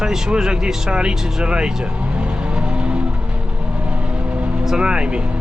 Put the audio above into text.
6 łyżek gdzieś trzeba liczyć, że wejdzie. Co najmniej.